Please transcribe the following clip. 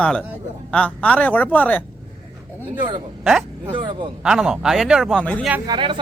ആള്. ആ, അറിയാ കുഴപ്പം അറിയാ. ഏ, ആണെന്നോ? ആ, എന്റെ കുഴപ്പമാണോ? ഇത് ഞാൻ കടയുടെ.